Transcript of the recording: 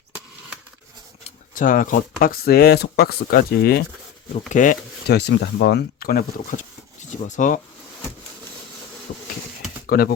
자, 겉박스에 속박스까지 이렇게 되어 있습니다. 한번 꺼내보도록 하죠. 뒤집어서 이렇게 꺼내보고.